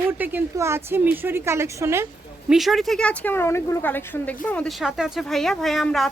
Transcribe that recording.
মুহূর্তে কিন্তু আছি মিশরি কালেকশনে। মিশরি থেকে আজকে আমরা অনেকগুলো কালেকশন দেখবো। আমাদের সাথে আছে ভাইয়া। ভাইয়া, আমরা